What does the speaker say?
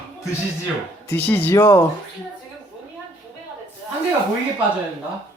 드시지요. 드시지요. 한 개가 보이게 빠져야 된다.